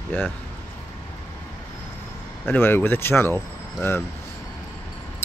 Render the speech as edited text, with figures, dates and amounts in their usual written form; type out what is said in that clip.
Yeah. Anyway, with the channel,